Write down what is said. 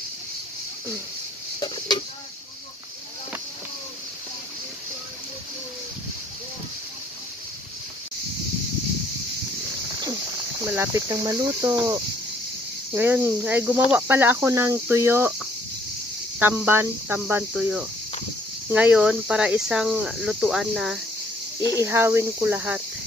Malapit nang maluto. Ngayon, ay gumawa pala ako ng tuyo. Tamban tuyo. Ngayon, para isang lutuan na, iihawin ko lahat.